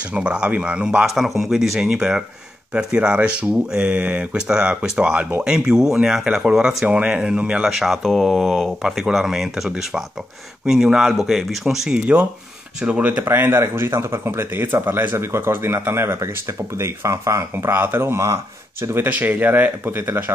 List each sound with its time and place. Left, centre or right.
0.1 s speech: centre
1.0 s speech: centre
7.7 s speech: centre
12.8 s speech: right
13.2 s speech: right
15.1 s speech: right
18.1 s speech: right
18.9 s speech: right